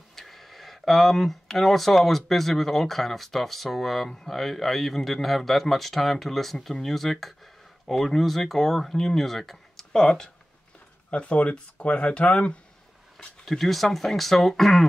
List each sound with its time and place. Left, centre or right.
0.1 s speech: centre
11.1 s speech: left
13.5 s speech: centre